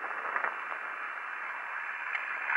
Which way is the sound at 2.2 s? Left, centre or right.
Centre.